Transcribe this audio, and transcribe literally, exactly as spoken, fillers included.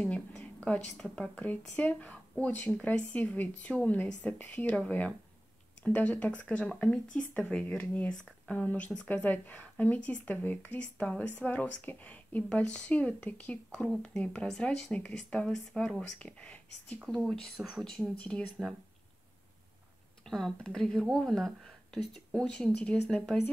Качество покрытия. Очень красивые темные сапфировые, даже, так скажем, аметистовые, вернее, нужно сказать, аметистовые кристаллы Сваровски и большие вот такие крупные прозрачные кристаллы Сваровски. Стекло у часов очень интересно подгравировано, то есть очень интересная позиция.